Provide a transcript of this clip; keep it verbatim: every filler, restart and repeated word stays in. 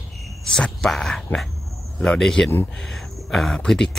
สัตว์ป่านะ เราได้เห็น พฤติ